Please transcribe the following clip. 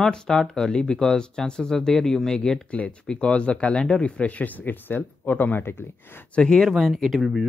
Not start early because chances are there you may get glitch because the calendar refreshes itself automatically. So here when it will be